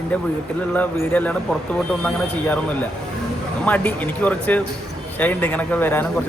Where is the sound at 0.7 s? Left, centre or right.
Centre.